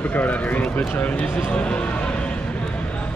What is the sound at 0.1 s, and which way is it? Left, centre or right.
Speech, left.